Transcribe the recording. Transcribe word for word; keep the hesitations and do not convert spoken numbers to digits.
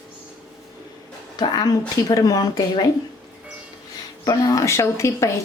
તો આ મુઠ્ઠીભર મોણ કહેવાય. પણ સૌથી પહે.